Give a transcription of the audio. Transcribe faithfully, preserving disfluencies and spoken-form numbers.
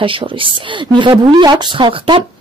შორის. მიღებული აქვს ხალხთა.